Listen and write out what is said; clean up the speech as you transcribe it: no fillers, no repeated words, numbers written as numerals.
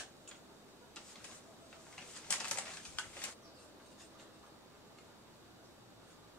(no speech)